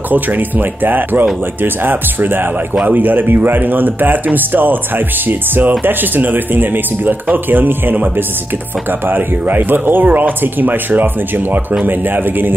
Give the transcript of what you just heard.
Culture or anything like that, bro, like there's apps for that. Like why we gotta be riding on the bathroom stall type shit. So that's just another thing that makes me be like, okay, let me handle my business and get the fuck up out of here, right? But overall, taking my shirt off in the gym locker room and navigating the